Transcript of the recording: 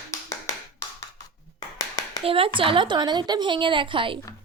এবার চলো তোমাদের একটা ভেঙে দেখাই।